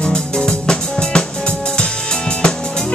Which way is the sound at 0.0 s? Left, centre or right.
Centre.